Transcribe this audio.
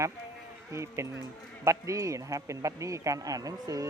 ที่เป็น buddy นะครับเป็น buddy การอ่านหนังสือ